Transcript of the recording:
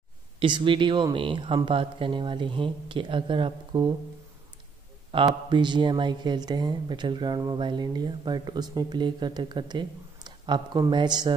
इस वीडियो में हम बात करने वाले हैं कि अगर आप BGMI खेलते हैं, battle ground mobile India, but उसमें प्ले करते करते आपको मैच।